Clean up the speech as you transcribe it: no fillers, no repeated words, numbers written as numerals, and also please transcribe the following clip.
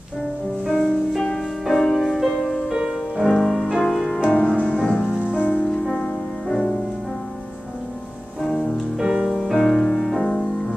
(no speech)